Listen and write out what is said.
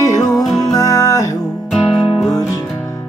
Oh my, oh, would you?